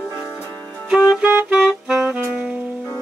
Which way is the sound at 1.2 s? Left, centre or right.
Centre.